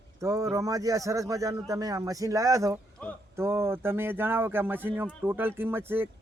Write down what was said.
તો રોમાજી, આ સરસ મજાનું તમે આ મશીન લાવ્યા છો, તો તમે એ જણાવો કે આ મશીનની ટોટલ કિંમત છે?